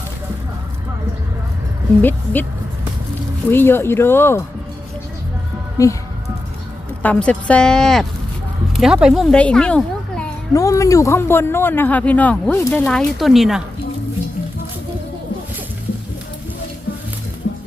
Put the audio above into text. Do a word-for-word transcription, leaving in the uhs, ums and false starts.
บิดบิด อุ้ยเยอะอยู่เด้อ นี่ ตำแซ่บๆ เดี๋ยวเข้าไปมุมใดอีกมิว ลูกแล้ว นู่นมันอยู่ข้างบนนู่นนะคะ พี่น้องอุ้ยได้หลายอยู่ต้นนี้นะ